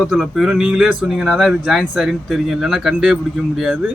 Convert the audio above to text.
போயிடும். நீங்களே சொன்னீங்கன்னா தான் இது ஜாயின் சாரின்னு தெரியும், இல்லைன்னா கண்டே பிடிக்க முடியாது.